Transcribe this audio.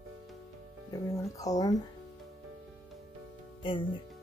whatever you want to call them, and